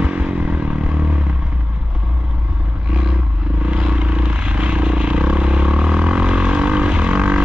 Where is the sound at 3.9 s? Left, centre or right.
Right.